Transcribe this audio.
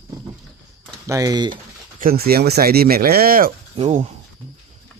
ได้เครื่องเสียงไปใส่ดีแม็กแล้วดู